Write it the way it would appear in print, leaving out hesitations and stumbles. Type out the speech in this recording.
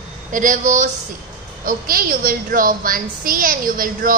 Reverse C. Okay, you will draw one C and you will draw